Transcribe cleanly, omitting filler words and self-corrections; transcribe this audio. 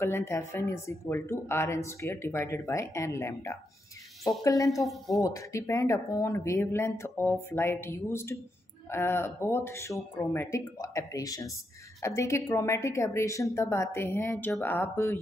Length Fn is equal to Rn square divided by n lambda. Focal length of both depend upon wavelength of light used. Both show chromatic aberrations. अब देखिए, chromatic aberration तब आते हैं जब आप